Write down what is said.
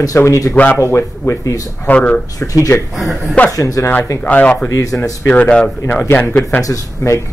And so we need to grapple with these harder strategic questions. And I think I offer these in the spirit of, again, good fences make